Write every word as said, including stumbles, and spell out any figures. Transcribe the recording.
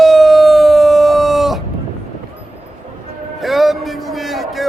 대한민국이.